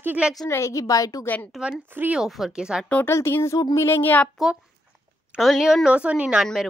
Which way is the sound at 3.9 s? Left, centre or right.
Left.